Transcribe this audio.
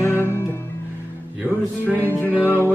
You're a stranger now.